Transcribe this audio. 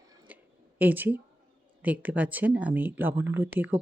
এই যে দেখতে পাচ্ছেন, আমি লবণ হলুদ দিয়ে খুব